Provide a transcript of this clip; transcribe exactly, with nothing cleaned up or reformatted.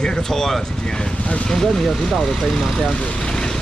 那个粗啊，真正的。啊，熊哥，你有听到我的声音吗？这样子。